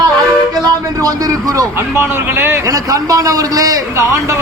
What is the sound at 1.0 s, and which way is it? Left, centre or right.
Speech, right.